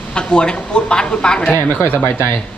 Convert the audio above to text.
ถ้ากลัวเนี่ยก็พูดปาดพูดปาดไปแล้ว แค่ไม่ค่อยสบายใจ